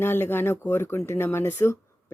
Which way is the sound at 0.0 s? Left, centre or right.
Left.